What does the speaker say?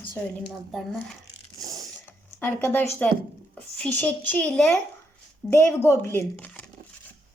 Söyleyeyim adlarını. Arkadaşlar, fişekçi ile dev goblin.